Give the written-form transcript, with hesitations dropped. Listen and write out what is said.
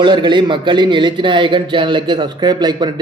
தோழர்களே, மக்களின் எழுச்சி நாயகன் சேனலுக்கு சப்ஸ்கிரைப், லைக் பண்ணிட்டு.